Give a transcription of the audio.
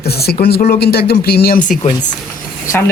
সিকোয়েন্সগুলো কিন্তু একদম premium sequence. সামনে।